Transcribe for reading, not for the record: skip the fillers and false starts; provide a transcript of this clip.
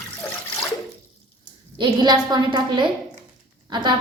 एक गिलास पाणी टाकले. आता.